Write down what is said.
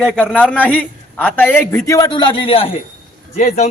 काही करणार नाही. आता एक भीती वाटू लागलेली आहे. जे.